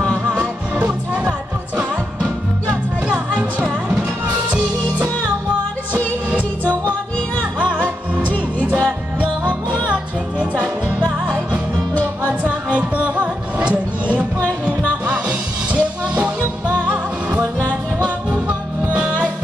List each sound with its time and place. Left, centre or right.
0.4 s music: right
3.1 s music: centre
7.5 s music: right
12.3 s music: right